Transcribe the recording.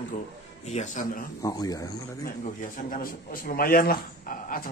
Nggo hiasan, heeh. Oh iya, yang tadi. Nek nggo hiasan kan wis lumayan lah. Ajeng.